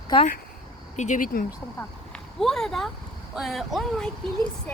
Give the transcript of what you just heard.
Dakika. Video bitmemiş. Tamam. Bu arada 10 like gelirse.